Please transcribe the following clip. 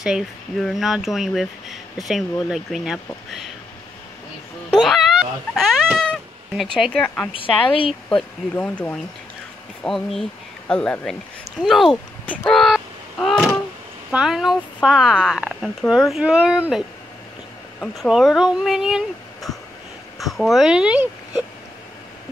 Safe. You're not joining with the same rule like Green Apple. And the Tiger, I'm Sally, but you don't join. With only 11. No! Final five. Emperor Minion. Crazy.